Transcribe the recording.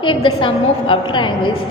If the sum of outer angles